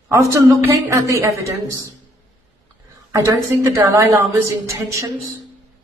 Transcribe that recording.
After looking at the evidence, I don't think the Dalai Lama's intentions